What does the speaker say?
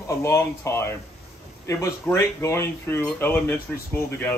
A long time. It was great going through elementary school together.